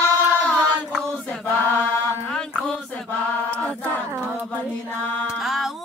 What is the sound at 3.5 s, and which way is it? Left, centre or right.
Child singing, centre.